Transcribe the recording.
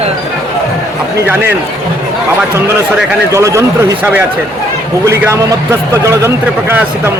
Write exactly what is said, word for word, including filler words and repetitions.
আপনি জানেন বাবা চন্দনেশ্বর এখানে জলযন্ত্র হিসাবে আছেন। হুগলি গ্রাম মধ্যস্থ জলযন্ত্রে প্রকাশিতম।